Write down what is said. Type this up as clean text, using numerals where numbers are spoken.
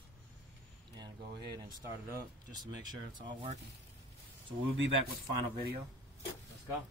And go ahead and start it up just to make sure it's all working. So we'll be back with the final video. Let's go.